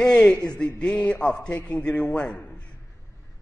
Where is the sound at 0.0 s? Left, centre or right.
Centre.